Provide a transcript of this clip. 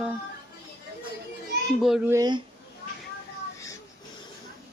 গৰুৱে।